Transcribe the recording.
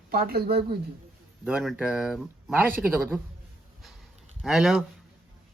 पाटलाची बायको आहे ती. 2 मिनटं, मला शिकवतो का तू? हॅलो.